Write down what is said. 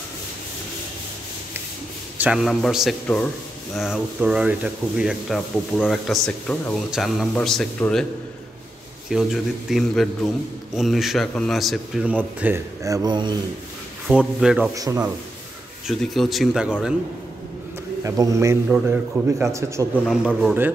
4 নম্বর sector উত্তরার, এটা খুবই একটা পপুলার একটা সেক্টর। এবং 4 নম্বর সেক্টরে কেউ যদি 3 বেডরুম 1951 এসএফটির মধ্যে এবং 4th bed optional যদি কেউ চিন্তা করেন, এবং মেইন রোডের খুবই কাছে 14 নম্বর রোডে।